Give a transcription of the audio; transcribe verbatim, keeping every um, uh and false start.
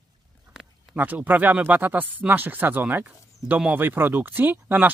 Znaczy uprawiamy batata z naszych sadzonek domowej produkcji na naszym.